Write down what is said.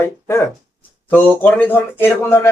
হ্যাঁ, তো করণী ধরন এরকম ধরনের।